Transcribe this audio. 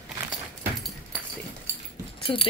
Let's see. Two